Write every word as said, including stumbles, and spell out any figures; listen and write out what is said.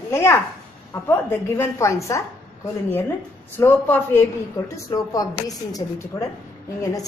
இல்லையா? அப்போ the given points are கொலினியர்னு slope of A B equal to slope of பிசின்னு சொல்லிட்டு கூட நீங்கள் என்ன.